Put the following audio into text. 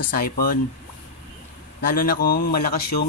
Sa siphon. Lalo na kung malakas yung